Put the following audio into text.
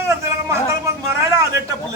करते का म्हातारा मग मरायला आले टपले.